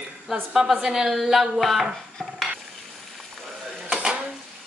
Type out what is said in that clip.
Las papas en el agua.